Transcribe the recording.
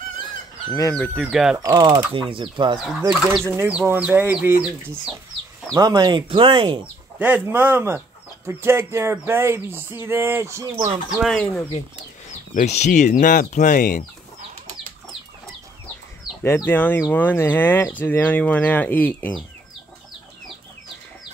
Remember, through God, all things are possible. Look, there's a newborn baby that just... Mama ain't playing. That's Mama protecting her baby. You see that? She wasn't playing. Okay. Look, she is not playing. Is that the only one that hatched or the only one out eating?